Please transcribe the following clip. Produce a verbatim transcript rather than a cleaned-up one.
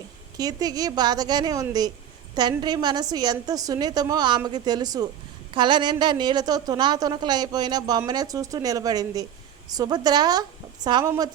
కీర్తికి బాధగానే వుంది. తండ్రి మనసు ఎంత సున్నితమో ఆమెకు తెలుసు. కళ్ళనిండా నీళ్ళతో తునాతునకలైపోయిన బొమ్మనే చూస్తూ నిలబడింది. సుభద్ర సాంబమూర్తి.